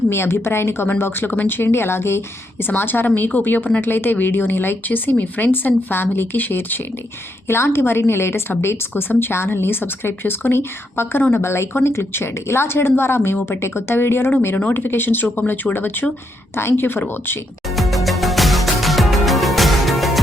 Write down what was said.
మీ అభిప్రాయాన్ని కామెంట్ బాక్స్లో కామెంట్ చేయండి. అలాగే ఈ సమాచారం మీకు ఉపయోగపడినట్లయితే వీడియోని లైక్ చేసి మీ ఫ్రెండ్స్ అండ్ ఫ్యామిలీకి షేర్ చేయండి. ఇలాంటి మరిన్ని లేటెస్ట్ అప్డేట్స్ కోసం ఛానల్ని సబ్స్క్రైబ్ చేసుకుని పక్కన ఉన్న బెల్ ఐకాన్ని క్లిక్ చేయండి. ఇలా చేయడం ద్వారా మేము పెట్టే కొత్త వీడియోలను మీరు నోటిఫికేషన్స్ రూపంలో చూడవచ్చు. Thank you for watching.